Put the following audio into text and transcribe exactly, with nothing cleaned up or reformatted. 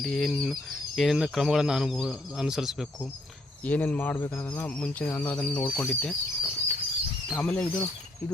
ಏನು ಏನೇನು ಕ್ರಮಗಳನ್ನು ಅನುಭವ ಅನುಸರಿಸಬೇಕು, ಏನೇನು ಮಾಡ್ಬೇಕು ಅನ್ನೋದನ್ನು ಮುಂಚೆ ನಾನು ಅದನ್ನು ನೋಡಿಕೊಂಡಿದ್ದೆ. ಆಮೇಲೆ ಇದು ಇದು.